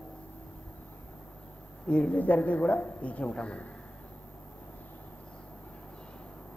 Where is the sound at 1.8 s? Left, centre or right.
Left.